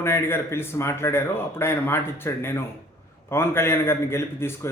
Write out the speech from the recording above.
నాయుడు గారు పిలిచి మాట్లాడారో అప్పుడు ఆయన మాట ఇచ్చాడు, నేను పవన్ కళ్యాణ్ గారిని గెలిపి.